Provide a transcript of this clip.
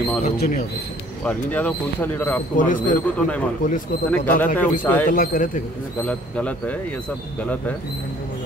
मालूम। अर्जुन यादव। अरविंद यादव कौन सा लीडर है आपको मालूम? मेरे को तो नहीं मालूम। पुलिस को तो नहीं, गलत है, वो शायद करे थे। गलत है, ये सब गलत है।